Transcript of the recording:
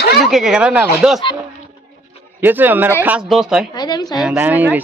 लुकेको हेर न अब दोस्त। यो चाहिँ मेरो खास दोस्त है। दामी।